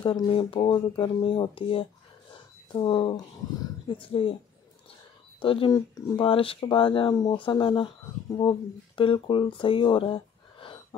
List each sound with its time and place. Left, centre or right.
0.0 s speech: centre
5.4 s speech: centre
9.6 s a sound: centre